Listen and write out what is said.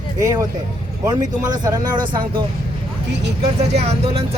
हे होते. म्हणून मी तुम्हाला सरांना एवढं सांगतो की इकडचं जे आंदोलन.